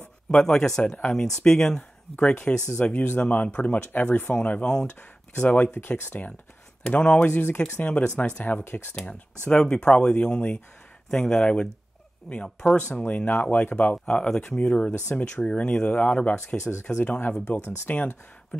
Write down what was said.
But like I said, I mean, Spigen, great cases. I've used them on pretty much every phone I've owned because I like the kickstand. I don't always use the kickstand, but it's nice to have a kickstand. So that would be probably the only thing that I would, you know, personally not like about the Commuter or the Symmetry or any of the OtterBox cases, because they don't have a built-in stand. But